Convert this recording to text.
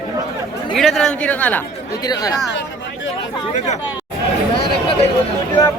ഈടെ എത്ര? 124-ആ? 124.